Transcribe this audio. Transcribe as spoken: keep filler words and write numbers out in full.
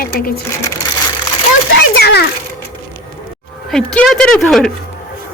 একটা গেছি। জ্বালা। এই, কি হচ্ছে রে তোর?